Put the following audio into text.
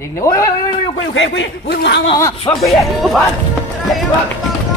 देख ले, ओए ओए ओए, कोई कोई कोई, वहाँ वहाँ वहाँ कोई है, भाग भाग।